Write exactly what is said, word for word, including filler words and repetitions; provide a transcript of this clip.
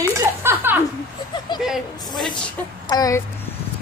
Okay, which? Alright.